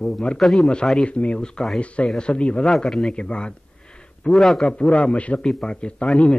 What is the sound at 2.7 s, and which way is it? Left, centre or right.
Speech, centre.